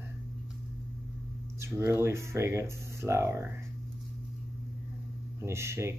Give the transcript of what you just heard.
It's really fragrant flower. When you shake.